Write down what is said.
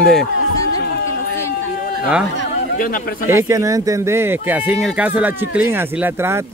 ¿Ah? Es que no entendés, que así en el caso de la Chiclín, así la trata.